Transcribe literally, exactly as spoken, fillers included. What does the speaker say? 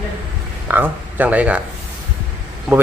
เอาจังไดกะ